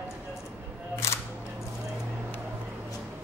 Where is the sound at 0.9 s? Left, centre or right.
Left.